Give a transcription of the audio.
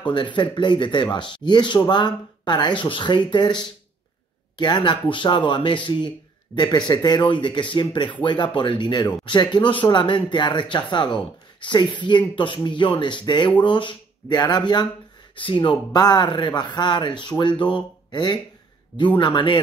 Con el fair play de Tebas. Y eso va para esos haters que han acusado a Messi de pesetero y de que siempre juega por el dinero. O sea que no solamente ha rechazado 600 millones de euros de Arabia, sino va a rebajar el sueldo de una manera.